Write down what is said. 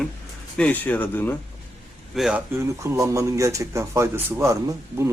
Ne işe yaradığını veya ürünü kullanmanın gerçekten faydası var mı? Bunu